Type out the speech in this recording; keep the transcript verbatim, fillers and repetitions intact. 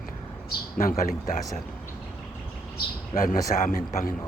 ng kaligtasan. Lalo na sa amin, Panginoon.